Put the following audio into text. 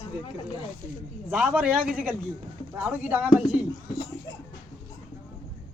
যা আবার হয়া গেছে কালকে, আরো কি ডাঙা মানসি।